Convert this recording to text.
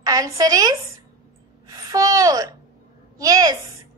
Answer is 4. Yes.